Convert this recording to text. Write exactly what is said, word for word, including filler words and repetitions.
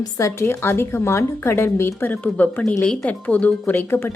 சற்றே அதிகமான கடல் மேற்பரப்பு வெப்பநிலை தற்போது குறைக்கப்பட்டு.